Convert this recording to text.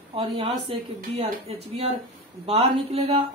और यहाँ से एक Br HBr बाहर निकलेगा।